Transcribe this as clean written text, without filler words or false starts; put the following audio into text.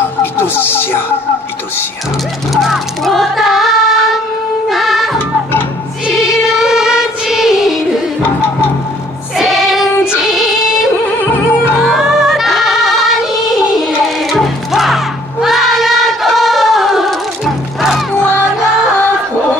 愛しや愛しや。ボタンがチルチル先人の谷へ我が子我が子。